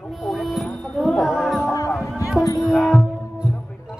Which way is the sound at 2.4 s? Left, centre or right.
Left.